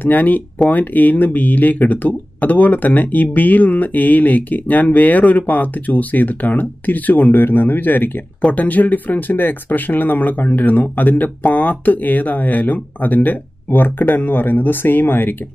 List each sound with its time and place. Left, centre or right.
0.0 s speech: left